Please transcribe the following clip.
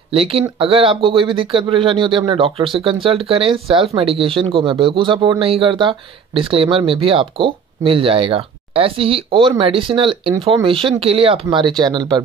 लेकिन अगर आपको कोई भी दिक्कत परेशानी होती है अपने डॉक्टर से कंसल्ट करें। सेल्फ मेडिकेशन को मैं बिल्कुल सपोर्ट नहीं करता, डिस्क्लेमर में भी आपको मिल जाएगा। ऐसी ही और मेडिसिनल इंफॉर्मेशन के लिए आप हमारे चैनल पर।